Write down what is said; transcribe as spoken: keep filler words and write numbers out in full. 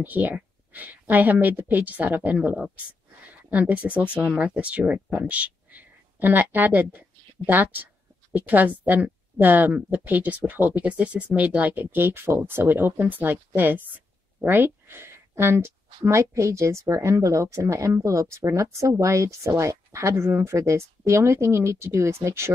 Here. I have made the pages out of envelopes, and this is also a Martha Stewart punch. And I added that because then the, the pages would hold, because this is made like a gatefold, so it opens like this, right? And my pages were envelopes, and my envelopes were not so wide, so I had room for this. The only thing you need to do is make sure